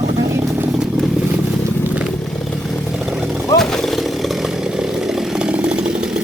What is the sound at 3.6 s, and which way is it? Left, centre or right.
Chainsaw, centre.